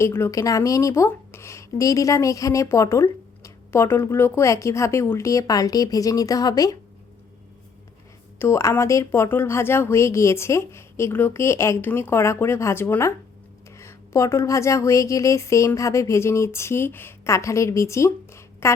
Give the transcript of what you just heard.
এগুলোকে নামিয়ে নিব। দিয়ে দিলাম এখানে পটল। পটলগুলোকেও একইভাবে উল্টিয়ে পাল্টিয়ে ভেজে নিতে হবে। তো আমাদের পটল ভাজা হয়ে গিয়েছে, এগুলোকে একদমই কড়া করে ভাজবো না। পটল ভাজা হয়ে গেলে সেমভাবে ভেজে নিচ্ছি কাঁঠালের বিচি।